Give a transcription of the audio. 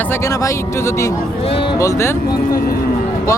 বেচা কেনা ভাই একটু যদি বলতেন।